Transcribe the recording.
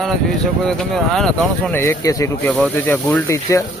આના જોઈ શકો છો તમે, આના 381 રૂપિયા ભાવ છે. ગુલટી છે.